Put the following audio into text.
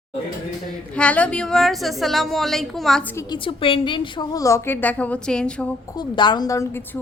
Hello viewers, আসসালামু আলাইকুম। আজকে কিছু পেন্ডেন্ট সহ লকেট দেখাবো, চেইন সহ খুব দারুণ দারুণ কিছু।